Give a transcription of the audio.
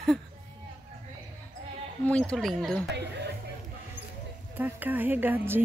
Muito lindo. Tá carregadinho.